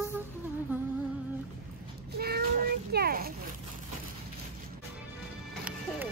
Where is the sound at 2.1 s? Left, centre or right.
Right.